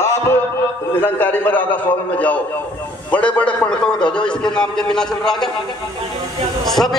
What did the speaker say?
आप निरंकारी में राधा स्वामी में जाओ, बड़े बड़े पंडितों में जाओ, इसके नाम के बिना चल रहा है सब।